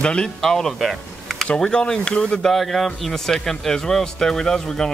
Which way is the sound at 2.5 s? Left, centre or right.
Centre.